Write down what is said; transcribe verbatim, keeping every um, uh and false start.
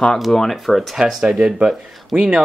Hot glue on it for a test I did, but we know.